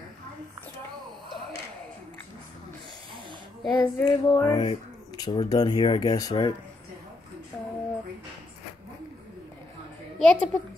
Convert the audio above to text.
Is there more? All right, so we're done here, I guess, right? You have to put.